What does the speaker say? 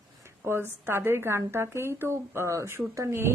Cause তাদের গানটাকেই তো সুরটা নিয়েই।